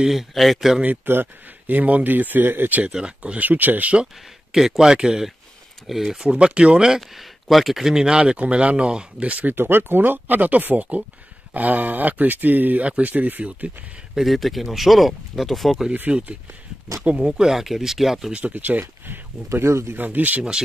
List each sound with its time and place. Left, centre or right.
0.0 s speech: centre
1.0 s speech: right
2.9 s speech: centre
3.4 s speech: right
4.0 s speech: centre
6.3 s speech: right
7.0 s speech: centre; by 13.7 s right
14.2 s speech: centre
16.1 s speech: right
17.3 s speech: centre
18.3 s speech: right
19.6 s speech: right
20.0 s speech: right